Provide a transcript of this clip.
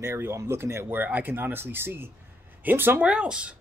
Scenario I'm looking at where I can honestly see him somewhere else.